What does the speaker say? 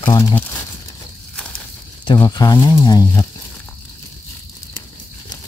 ก่อนครับ แต่ว่าขาใหญ่ๆ ครับ